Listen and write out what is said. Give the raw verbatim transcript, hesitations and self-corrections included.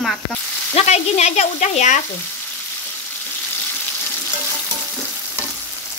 Matang. Nah, kayak gini aja udah ya tuh.